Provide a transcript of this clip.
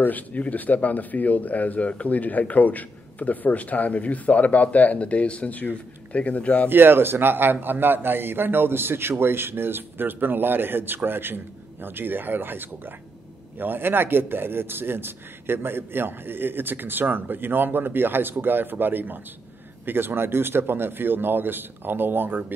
You get to step on the field as a collegiate head coach for the first time. Have you thought about that in the days since you've taken the job? Yeah, listen, I'm not naive. I know the situation is there's been a lot of head scratching. You know, gee, they hired a high school guy. You know, and I get that. It's a concern. But, you know, I'm going to be a high school guy for about 8 months because when I do step on that field in August, I'll no longer be.